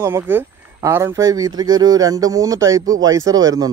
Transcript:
നമുക്ക് R15 V3ക്ക് ഒരു 2-3 type visor വരുന്നുണ്ട്.